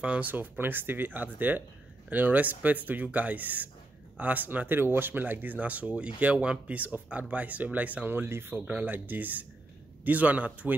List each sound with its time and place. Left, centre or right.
0.0 s speech: right